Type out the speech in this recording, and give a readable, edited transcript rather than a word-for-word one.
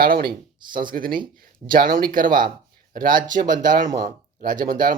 જાળવણી કરવા રાજ્ય બંધારણમાં.